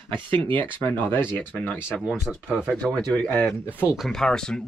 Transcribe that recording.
I think the X-Men, oh, there's the X-Men 97 one, so that's perfect. I want to do a full comparison.